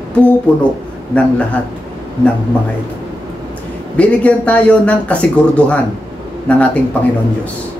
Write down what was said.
Pupuno ng lahat ng mga ito. Binigyan tayo ng kasiguraduhan ng ating Panginoon Diyos.